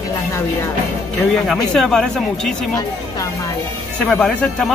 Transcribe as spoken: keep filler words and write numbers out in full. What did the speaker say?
En las Navidades. Qué bien, a mí se me parece muchísimo. Al tamal. Se me parece el tamal.